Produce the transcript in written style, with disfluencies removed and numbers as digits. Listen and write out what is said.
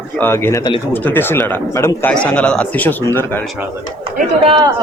घेण्यात आली होती, उष्णतेशी लढा. मॅडम, काय सांगाल? आज अतिशय सुंदर कार्यशाळा झाली. हे थोडा.